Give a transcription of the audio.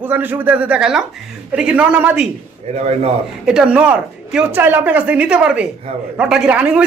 বোঝানোর সুবিধা দেখাইলাম। এটা কি নর না মাদি? এটা ভাই নর। এটা নর, কেউ চাইলে আপনার কাছ থেকে নিতে পারবে। হ্যাঁ ভাই। নরটা কি রানিং?